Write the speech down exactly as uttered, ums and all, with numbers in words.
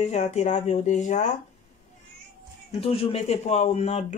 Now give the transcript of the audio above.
Deja te lave yo deja. M toujou mete pwawo m nan dlo.